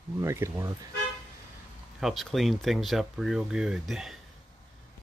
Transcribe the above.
We'll make it work. Helps clean things up real good.